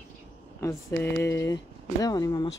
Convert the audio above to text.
אז זהו, אני ממש.